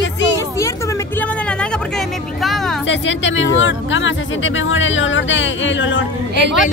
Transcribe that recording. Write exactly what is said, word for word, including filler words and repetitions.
Sí, es cierto, me metí la mano en la nalga porque me picaba. Se siente mejor, cama, se siente mejor el olor de el olor. El